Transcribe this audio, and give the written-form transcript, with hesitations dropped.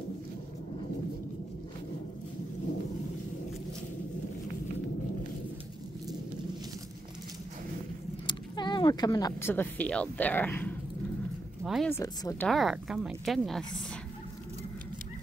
And we're coming up to the field there. Why is it so dark? Oh my goodness.